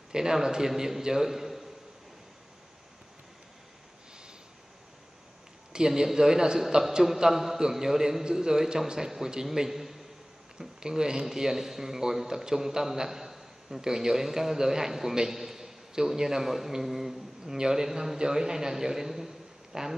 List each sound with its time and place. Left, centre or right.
0.1 s speech: centre
5.7 s speech: centre
10.8 s speech: centre